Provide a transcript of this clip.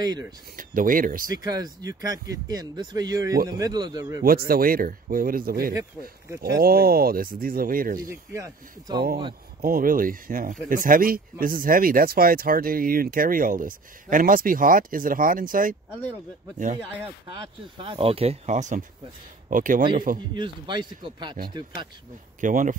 Waders. The waders. Because you can't get in. This way you're in the middle of the river. What's the wader? What is the wader? The hip weight. The chest Oh, these are waders. See, yeah, it's all one. Oh, really? Yeah. It's heavy? This is heavy. That's why it's hard to even carry all this. And it must be hot. Is it hot inside? A little bit. But yeah. See, I have patches. Okay, awesome. But okay, wonderful. I use the bicycle patch to patch me. Okay, wonderful.